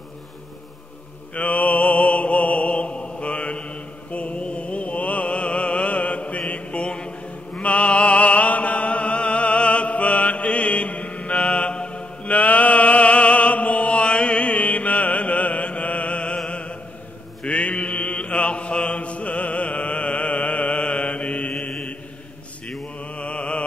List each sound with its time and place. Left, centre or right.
1.4 s mantra: left
22.9 s mantra: left